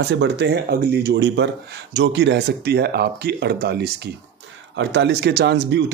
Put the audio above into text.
से बढ़ते हैं अगली जोड़ी पर, जो कि रह सकती है आपकी 48 की। 48 के चांस भी।